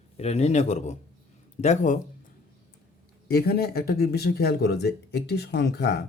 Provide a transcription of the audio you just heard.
এটা নির্ণয় করব। দেখো, এখানে একটা বিষয় খেয়াল করো যে একটি সংখ্যা।